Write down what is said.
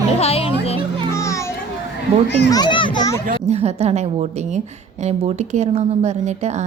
Hi കാണിച്ചേ. ബോട്ടിങ്ങിന് അകത്താണ് boating. അങ്ങനെ ബോട്ടിൽ കയറണമെന്നും പറഞ്ഞിട്ട്.